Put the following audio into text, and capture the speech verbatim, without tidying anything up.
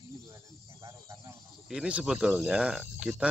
Ini sebetulnya kita.